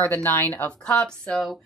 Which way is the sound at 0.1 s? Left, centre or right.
Left.